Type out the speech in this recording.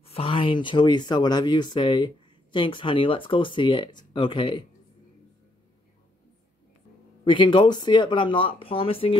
Fine, Teresa, whatever you say. Thanks, honey. Let's go see it. Okay. We can go see it, but I'm not promising you.